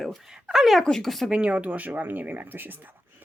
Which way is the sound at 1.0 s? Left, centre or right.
Centre.